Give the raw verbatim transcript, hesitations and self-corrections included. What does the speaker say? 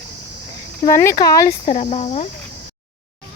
ఇవన్నీ కాలుస్తారా బావా?